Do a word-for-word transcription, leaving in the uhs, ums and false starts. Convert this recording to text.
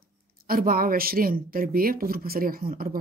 أربعة وعشرين تربيع، تضربها سريع هون. أربعة.